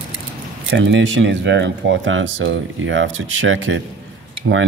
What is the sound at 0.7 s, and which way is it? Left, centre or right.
Speech, right.